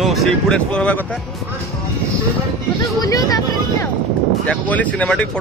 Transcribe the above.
Sea food explore ହେବା କଥା। ବୁଲିବ ତାପରେ ଦେଖିବା। ଯାକୁ କହିଲି ସିନେମାଟିକ୍।